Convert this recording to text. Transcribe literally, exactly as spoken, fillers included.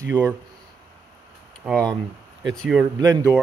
Your um, it's your blender.